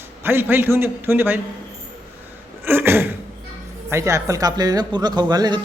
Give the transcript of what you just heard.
File file ठेवून दे, ठेवून दे file. आई, ते ॲपल कापलेले ना, पूर्ण खाऊ घाल, नाही तर.